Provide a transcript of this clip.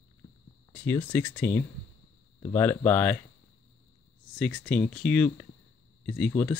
T of 16 divided by 16 cubed is equal to